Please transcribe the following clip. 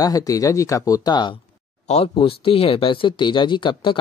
है तेजाजी का पोता, और पूछती है वैसे तेजाजी कब तक।